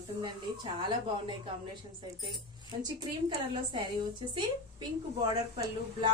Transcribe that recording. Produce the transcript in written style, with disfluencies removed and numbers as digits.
ఉంటుందండి. చాలా బాగున్నాయి కాంబినేషన్స్ అయితే. మంచి క్రీమ్ కలర్ లో శారీ వచ్చేసి పింక్ బార్డర్ పళ్ళు, బ్లాక్.